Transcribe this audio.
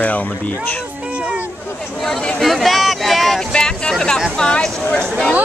On the beach. We're back, Dad. Back up about 5 more steps.